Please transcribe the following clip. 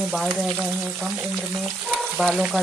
बाल रह गए हैं, कम उम्र में बालों का।